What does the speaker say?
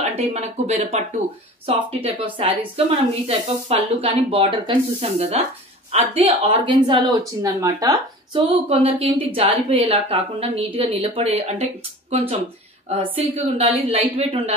అంటే మనకు కుబేరపట్టు soft type of saris లో మనం ఈ టైప్ ఆఫ్ పళ్ళు కానీ బార్డర్ కానీ చూసాం కదా, అదే ఆర్గెన్జాలో వచ్చిందనమాట. సో కొందరికి ఏంటి జారిపోయేలా కాకుండా నీట్ గా నిలబడే, అంటే కొంచెం సిల్క్ ఉండాలి, లైట్ వెయిట్ ఉండాలి.